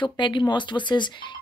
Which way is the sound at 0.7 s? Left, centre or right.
Left.